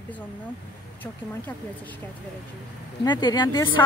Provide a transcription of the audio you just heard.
Biz ondan çox güman ki, apellyasiya şikayət verəcəyik. Nə deyir? Yəni deyir.